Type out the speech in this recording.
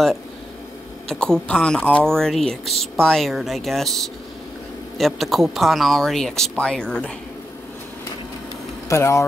But the coupon already expired, I guess. Yep, the coupon already expired. But I